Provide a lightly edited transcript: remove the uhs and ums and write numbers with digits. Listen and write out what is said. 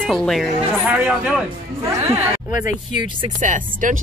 Hilarious. So how are y'all doing? It was a huge success, don't you?